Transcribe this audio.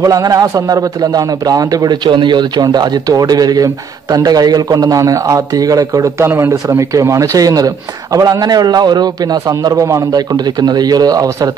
അപ്പോൾ അങ്ങനെ ആ സന്ദർഭത്തിൽ എന്താണ് ഭ്രാന്ത് പിടിച്ചു എന്ന് ചോദിച്ചുകൊണ്ട് അജിത്ത് ഓടി വരികയും തന്റെ കൈകൾ കൊണ്ടെന്നാണ് ആ തീകളെ കെടുത്താൻ വേണ്ടി ശ്രമിക്കുകയുമാണ് ചെയ്യുന്നത്. അപ്പോൾ അങ്ങനെയുള്ള ഒരു പിന്നെ സന്ദർഭമാണ് എന്തായിക്കൊണ്ടിരിക്കുന്നത് ഈ ഒരു അവസരത്തിൽ.